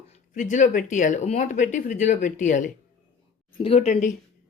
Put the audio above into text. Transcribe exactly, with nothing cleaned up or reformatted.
ఫ్రిడ్జ్లో పెట్టేయాలి. మూత పెట్టి ఫ్రిడ్జ్లో పెట్టేయాలి. ఇదిగోటండి.